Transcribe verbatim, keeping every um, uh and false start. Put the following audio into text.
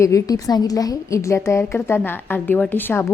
वेगळी टीप सांगितली आहे. इडल्या तयार करताना अर्धी वाटी शाबू.